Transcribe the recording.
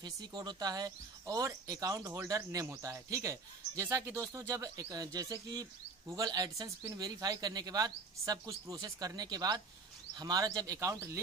IFSC code होता है और account holder name होता है। ठीक है, जैसा कि दोस्तों जैसे कि Google AdSense pin verify करने के बाद सब कुछ प्रोसेस करने के बाद हमारा जब अकाउंट।